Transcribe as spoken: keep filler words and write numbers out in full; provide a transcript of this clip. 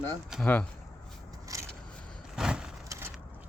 না। হ্যাঁ।